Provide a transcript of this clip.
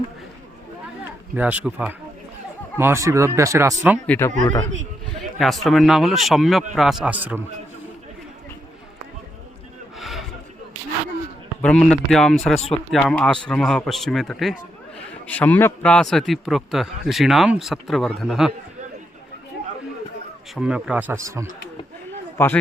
ব্যাস গুফা, মহর্ষি বেদব্যাসের আশ্রম এটা পুরোটা। এই আশ্রমের নাম হলো সম্যপ্রাস আশ্রম। ব্রহ্মনদ্যাম সরস্বত্যাম আশ্রম পশ্চিমে তটে সম্যপ্রাস ইতি প্রোক্ত ঋষীণাম সত্রবর্ধন। সম্যপ্রাস আশ্রম পাশে।